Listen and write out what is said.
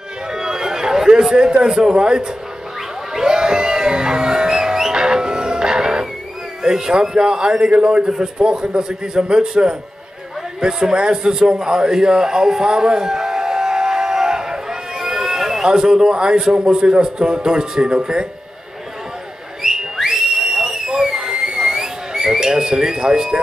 Wir sind dann soweit. Ich habe ja einige Leute versprochen, dass ich diese Mütze bis zum ersten Song hier aufhabe. Also nur ein Song muss ich das durchziehen, okay? Das erste Lied heißt